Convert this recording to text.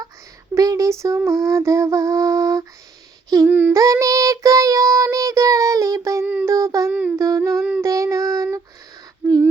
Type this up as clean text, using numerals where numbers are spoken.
ಬಿಡಿಸು ಮಾಧವ. ಹಿಂದನೇಕ ಯೋನಿಗಳಲ್ಲಿ ಬಂದು ಬಂದು ನೊಂದೆ ನಾನು.